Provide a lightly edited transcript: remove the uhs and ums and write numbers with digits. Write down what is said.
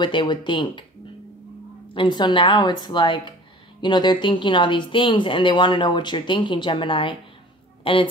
What they would think. And so now it's like, you know, they're thinking all these things and they want to know what you're thinking, Gemini. And it's